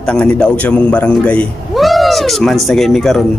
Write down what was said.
Nga nidaog sa mong barangay. 6 months na kay mi karon.